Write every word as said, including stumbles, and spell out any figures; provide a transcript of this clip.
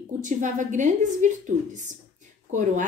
Cultivava grandes virtudes. Coroado.